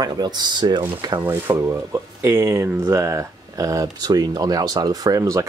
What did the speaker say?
Might not be able to see it on the camera, you probably won't, but in there, between on the outside of the frame, there's like